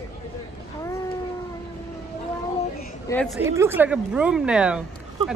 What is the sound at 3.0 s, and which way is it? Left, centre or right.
Speech, centre.